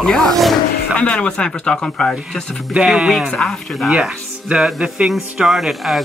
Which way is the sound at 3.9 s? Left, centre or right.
Right.